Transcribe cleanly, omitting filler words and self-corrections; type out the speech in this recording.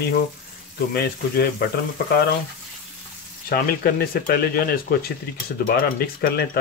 हो। तो मैं इसको जो है बटर में पका रहा हूँ। शामिल करने से पहले जो है ना इसको अच्छे तरीके से दोबारा मिक्स कर लें।